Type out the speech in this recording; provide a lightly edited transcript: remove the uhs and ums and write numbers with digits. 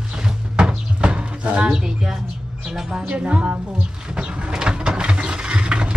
Sa nate dyan. Sa lababo. Lababo.